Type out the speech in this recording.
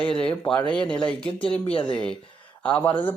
வயிறு பழைய நிலைக்கு திரும்பியது. அவரது.